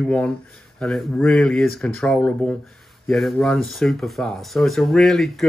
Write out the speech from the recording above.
Want, and it really is controllable, yet it runs super fast. So it's a really good